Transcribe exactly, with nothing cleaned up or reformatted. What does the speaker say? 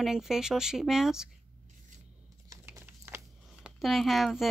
Facial sheet mask. Then I have